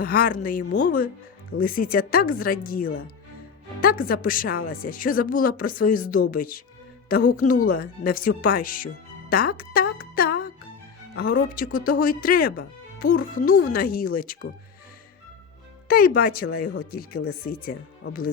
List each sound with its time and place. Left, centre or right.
0.0 s speech: left
10.0 s music: left
11.1 s speech: left
15.9 s speech: left